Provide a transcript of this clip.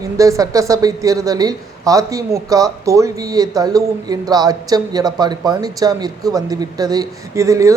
இந்த சட்டசபை தேர்தலில் அதிமுக தோல்வியை தழுவும் என்ற அச்சம் எடப்பாடி பழனிசாமிக்கு வந்துவிட்டது. இதில்.